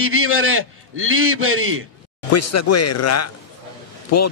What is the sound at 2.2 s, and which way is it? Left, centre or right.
A man's voice, left.